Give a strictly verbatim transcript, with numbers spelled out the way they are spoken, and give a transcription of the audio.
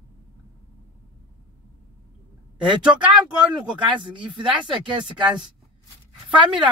Echo kankonuko kansi, if that's the case kansi. Family.